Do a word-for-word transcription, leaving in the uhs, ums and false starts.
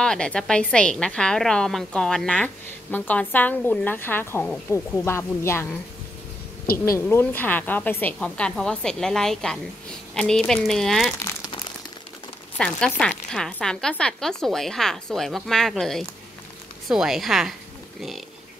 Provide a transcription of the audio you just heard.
เดี๋ยวจะไปเสกนะคะ รอมังกรนะ มังกรสร้างบุญนะคะ ของหลวงปู่ครูบาบุญยัง อีกหนึ่งรุ่นค่ะ ก็ไปเสกพร้อมกันเพราะว่าเสร็จไล่ๆกัน อันนี้เป็นเนื้อ สามกษัตริย์ค่ะ สามกษัตริย์ก็สวยค่ะ สวยมากๆเลย สวยค่ะ นี่